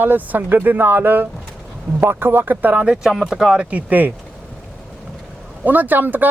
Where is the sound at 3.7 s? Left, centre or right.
Right.